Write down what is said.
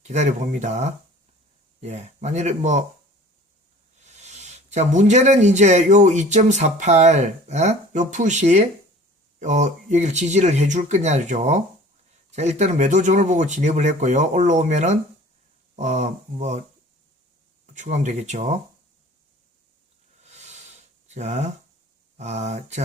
기다려 봅니다. 예. 만일에 뭐, 자, 문제는 이제 요 2.48, 어? 요 풋이, 여기를 지지를 해줄 거냐죠. 자, 일단은 매도존을 보고 진입을 했고요. 올라오면은, 뭐, 추가하면 되겠죠. 자, 아, 자.